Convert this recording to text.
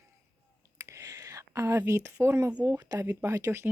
А від форми Vogue та від багатьох.